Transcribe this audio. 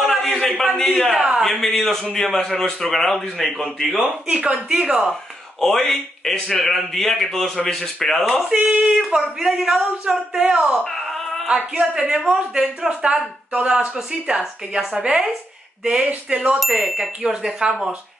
Hola Disney Pandilla, bienvenidos un día más a nuestro canal Disney Contigo. Y contigo. Hoy es el gran día que todos habéis esperado. ¡Sí! ¡Por fin ha llegado el sorteo! Aquí lo tenemos, dentro están todas las cositas que ya sabéis de este lote que aquí os dejamos.